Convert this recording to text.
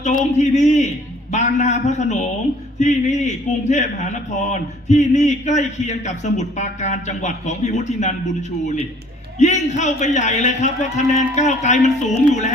จงที่นี่บางนาพระโขนงที่นี่กรุงเทพมหานคร ที่นี่ใกล้เคียงกับสมุทรปราการจังหวัดของพี่วุฒินันท์บุญชูนี่ ยิ่งเข้าไปใหญ่เลยครับว่าคะแนนก้าวไกลมันสูงอยู่แล้ว